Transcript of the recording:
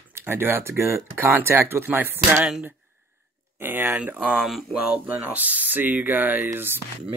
I do have to get contact with my friend. And, well, then I'll see you guys.